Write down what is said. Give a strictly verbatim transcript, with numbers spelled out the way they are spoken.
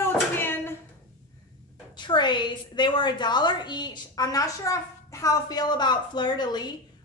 Tin trays. They were a dollar each. I'm not sure how I feel about Fleur de Lis.